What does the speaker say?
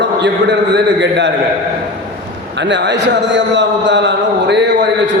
எப்படி இருந்ததுன்னு கேட்டார்கள். அன்னை ஆயிஷா ரலியல்லாஹு தஆலா ஒரே வரியில.